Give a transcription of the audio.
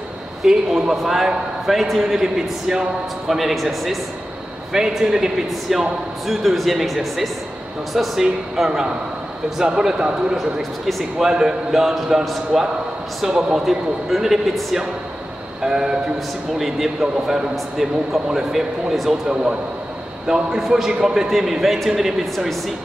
Et on doit faire 21 répétitions du premier exercice, 21 répétitions du deuxième exercice. Donc ça, c'est un round. Faites-vous-en pas là, tantôt, là, je vais vous expliquer c'est quoi le lunge, lunge, squat. Puis ça va compter pour une répétition. Puis aussi pour les dips, là, on va faire une petite démo comme on le fait pour les autres WOD. Donc, une fois que j'ai complété mes 21 répétitions ici,